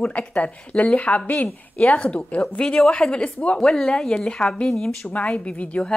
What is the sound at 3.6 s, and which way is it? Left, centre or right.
Speech, centre.